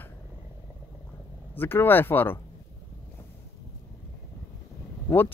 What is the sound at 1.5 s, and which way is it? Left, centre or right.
Speech, left.